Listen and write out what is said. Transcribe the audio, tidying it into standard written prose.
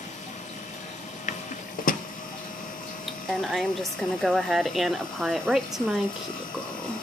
And I am just going to go ahead and apply it right to my cuticle.